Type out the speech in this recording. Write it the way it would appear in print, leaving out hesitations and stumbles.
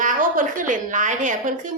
ว่า โอ้ เพิ่นคือเล่นหลายแท้ เพิ่นคือ